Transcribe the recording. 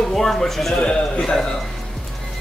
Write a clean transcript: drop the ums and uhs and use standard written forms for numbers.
Warm, which is good.